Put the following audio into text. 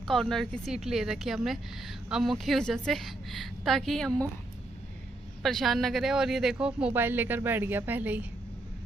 Corner की seat ले रखी है हमने अम्मू की वजह से, ताकि अम्मू परेशान ना करे। और ये देखो मोबाइल लेकर बैठ गया पहले ही।